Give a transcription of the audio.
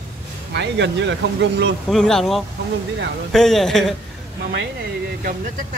Máy gần như là không rung luôn. Không rung tí nào đúng không? Không rung tí nào luôn. Phê nhỉ. Mà máy này cầm nó chắc.